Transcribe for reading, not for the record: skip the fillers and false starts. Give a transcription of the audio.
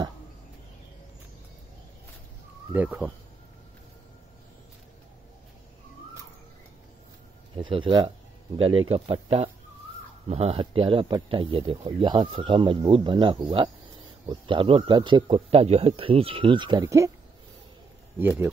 देखो, ये ससुरा गले का पट्टा, महा हत्यारा पट्टा, ये देखो यहाँ ससुरा मजबूत बना हुआ और चारों तरफ से कुत्ता जो है खींच खींच करके, ये देखो।